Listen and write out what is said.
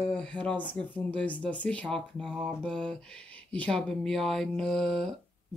Herausgefunden ist, dass ich Akne habe. Ich habe mir eine